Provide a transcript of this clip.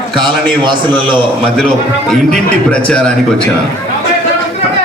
Colony వాసులలో మధ్యలో ఇంటింటి ప్రచారానికి వచ్చినాను.